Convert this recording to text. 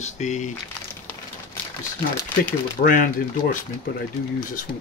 It's not a particular brand endorsement, but I do use this one.